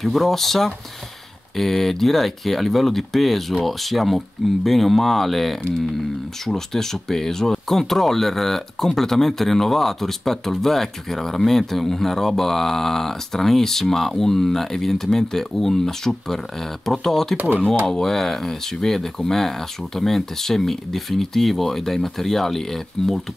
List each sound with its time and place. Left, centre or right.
0.0 s speech: centre
17.4 s speech: right
17.9 s speech: centre